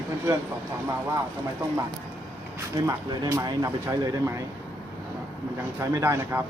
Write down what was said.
เพื่อนๆสอบถามมาว่าทำไมต้องหมัก ไม่หมักเลยได้ไหมนำไปใช้เลยได้ไหม มันยังใช้ไม่ได้นะครับ